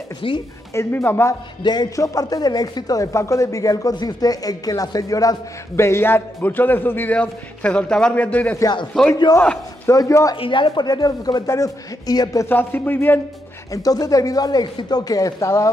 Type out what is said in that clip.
Sí, es mi mamá. De hecho, parte del éxito de Paco de Miguel consiste en que las señoras veían muchos de sus videos, se soltaban riendo y decían, soy yo, soy yo, y ya le ponían en los comentarios y empezó así muy bien. Entonces, debido al éxito que estaba